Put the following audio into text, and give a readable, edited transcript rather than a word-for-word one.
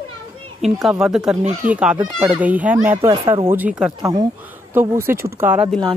इनका वध करने की एक आदत पड़ गई है। मैं तो ऐसा रोज ही करता हूँ। तो वो उसे छुटकारा दिलाने।